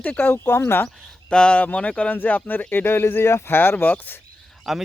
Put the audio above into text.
Cow কম না। তা মনে করেন যে আপনার এটা হইলে যে ফায়ার বক্স। আমি।